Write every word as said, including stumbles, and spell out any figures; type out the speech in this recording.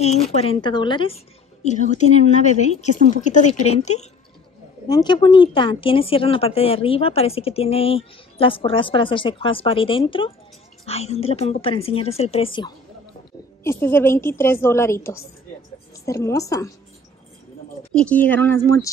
En cuarenta dólares. Y luego tienen una bebé que está un poquito diferente. Vean qué bonita. Tiene cierre en la parte de arriba. Parece que tiene las correas para hacerse crossbody dentro. Ay, ¿dónde la pongo para enseñarles el precio? Este es de veintitrés dolaritos. Está hermosa. Y aquí llegaron las mochilas.